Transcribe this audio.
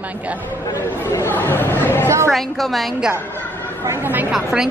Manca. Franco Manga. Franco Manca.